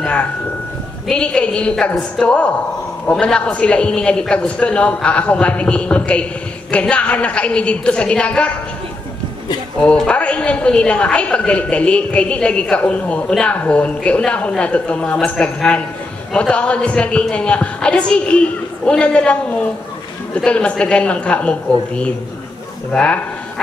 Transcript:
Na. Dili kay dili ta gusto. O man ako sila ini nga di ta gusto, no? Ang ako nga nagiingon kay ganahan na kay mi didto sa dinagat. O para ingnan ko nila nga ay pagdali-dali kay di lagi ka unahon kay unahon nato tong mga mas daghan. Mo to ako ni sila giingnan nga ada sige, una na lang mo. Total mas daghan man ka mo COVID. Diba?